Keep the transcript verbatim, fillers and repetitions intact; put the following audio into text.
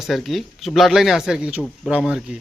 আছে আর কি, কিছু ব্লাড লাইনে আছে আর কি, কিছু ব্রাহ্মা আর কি।